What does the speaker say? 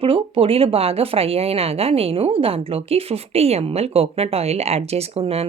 ఇప్పుడు పొడిలు బాగా ఫ్రై అయినాక నేను దాంట్లోకి 50 ml coconut oil add చేసుకున్నాను.